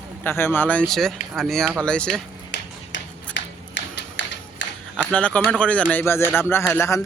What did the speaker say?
তাকে মাল আনছে, আনিয়া ফেলাইছে। আপনারা কমেন্ট করে জানাইবা যে আমরা হাইলাকান্দি।